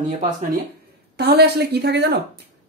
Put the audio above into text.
নিয়ে, পাস না নিয়ে, তাহলে আসলে কি থাকে জানো?